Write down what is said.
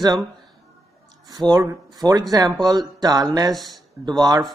For example, tallness, dwarf.